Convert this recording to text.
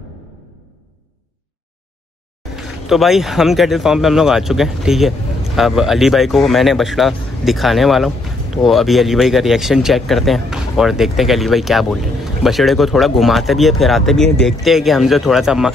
तो भाई हम कैटल फार्म पे हम लोग आ चुके हैं, ठीक है। अब अली भाई को मैंने बछड़ा दिखाने वाला हूँ, तो अभी अली भाई का रिएक्शन चेक करते हैं और देखते हैं कि अली भाई क्या बोल रहे हैं। बछड़े को थोड़ा घुमाते भी है, फिराते भी हैं, देखते हैं कि हमसे थोड़ा सा।